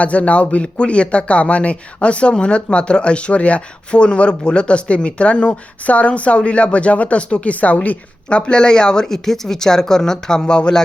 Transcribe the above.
माझं नाव बिलकुल येता कामा नये, असं म्हणत मात्र ऐश्वर्या फोनवर बोलत असते. मित्रांनो, सारंग सावलीला बजावत असतो की सावली, आपल्याला यावर इथेच विचार करणं थांबवावं लागेल.